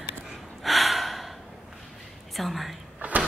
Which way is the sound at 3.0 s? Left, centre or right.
Right.